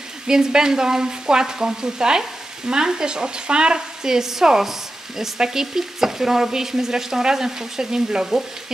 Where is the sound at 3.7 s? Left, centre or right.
Centre.